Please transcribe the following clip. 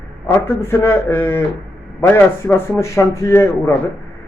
Artı bu sene bayağı Sivas'ımız şantiye uğradı.